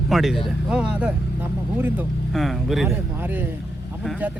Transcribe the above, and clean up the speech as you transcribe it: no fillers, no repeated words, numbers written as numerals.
ಮಾಡಿದ್ದೀರಾ? ಹಾಂ, ಅದೇ ನಮ್ಮ ಊರಿಂದು. ಹಾಂ, ಊರಿದೆ. ಮಾರಿ ಅಮ್ಮನ ಜಾತ್ರೆ.